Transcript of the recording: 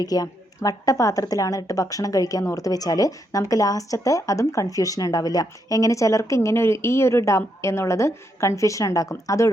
വട്ടപാത്രത്തിലാണ് ഇട്ട് ഭക്ഷണം കഴിക്കുക എന്ന് ഓർത്ത് വെച്ചാൽ നമുക്ക് ലാസ്റ്റത്തെ അതും കൺഫ്യൂഷൻ ഉണ്ടാവില്ല. എങ്ങനെ ചിലർക്ക് ഇങ്ങനെ ഒരു ഈ ഒരു ഡം എന്നുള്ളത് കൺഫ്യൂഷൻ ഉണ്ടാക്കും. അത്.